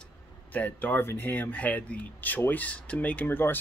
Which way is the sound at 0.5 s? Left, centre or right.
Left.